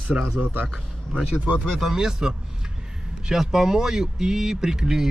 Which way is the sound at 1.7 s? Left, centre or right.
Centre.